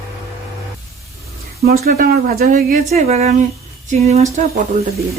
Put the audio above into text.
মশলাটা আমার ভাজা হয়ে গিয়েছে। এবারে আমি চিংড়ি মাছটা পটলটা দিয়ে দেব।